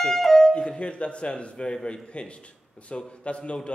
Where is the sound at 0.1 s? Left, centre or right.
Centre.